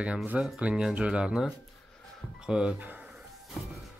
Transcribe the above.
Qilingan joylarni. Xo'p.